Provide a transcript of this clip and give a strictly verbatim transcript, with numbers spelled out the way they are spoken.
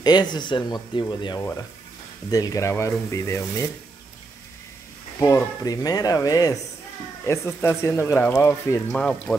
Ese es el motivo de ahora, del grabar un video, mire. Por primera vez, esto está siendo grabado, filmado por